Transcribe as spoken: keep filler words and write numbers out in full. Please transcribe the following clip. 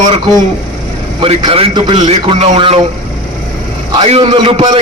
వరకు మరి current bill లేకుండా ఉండడం, ఐదు వందల రూపాయల.